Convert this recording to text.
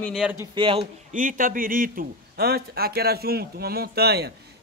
Minério de ferro Itabirito. Antes, aqui era junto, uma montanha.